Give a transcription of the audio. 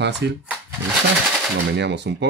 Fácil, ahí está. Lo meneamos un poco.